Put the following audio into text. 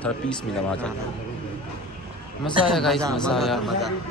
थोड़ा पीस मिला वहाँ जाके। मज़ा आया गाइस, मज़ा आया।